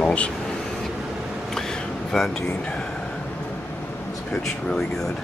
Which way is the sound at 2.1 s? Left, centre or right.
Centre.